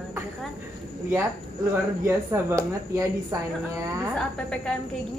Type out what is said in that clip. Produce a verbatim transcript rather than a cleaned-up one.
Ya kan? Lihat, luar biasa banget ya desainnya. Di saat P P K M kayak gini.